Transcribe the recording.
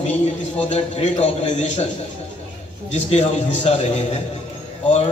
Me, it is for that great organization जिसके हम हिस्सा रहे हैं। और।